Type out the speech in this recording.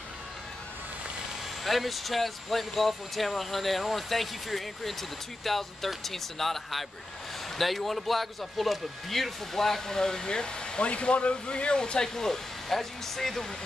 Hey, Mr. Chaz, Blake McLaughlin with Tameron Hyundai, and I want to thank you for your inquiry into the 2013 Sonata Hybrid. Now, you want a black one? I pulled up a beautiful black one over here. Why don't you come on over here and we'll take a look. As you can see, the